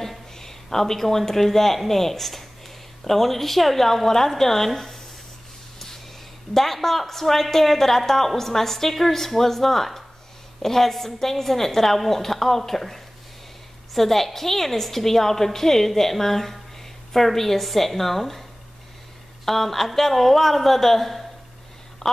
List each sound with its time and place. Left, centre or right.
0.4 s a woman's voice: centre
6.5 s a woman's voice: centre
19.4 s speech: centre
22.0 s telephone: centre